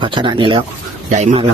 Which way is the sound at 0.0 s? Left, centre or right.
Centre.